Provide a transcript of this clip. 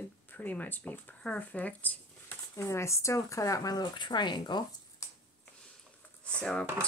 Pretty much be perfect. And then I still cut out my little triangle. So I'll